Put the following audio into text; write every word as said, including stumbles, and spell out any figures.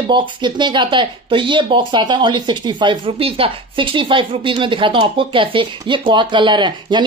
Box कितने का आता है? तो ये बॉक्स आता है only sixty five rupees का। Sixty five rupees में दिखाता हूं आपको कैसे ये क्वा कलर है, यानी।